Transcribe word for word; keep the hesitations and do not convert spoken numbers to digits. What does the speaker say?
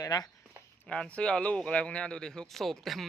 เลยนะ งานเสื้อลูกอะไรพวกเนี้ยดูดิลูกสูบเต็ม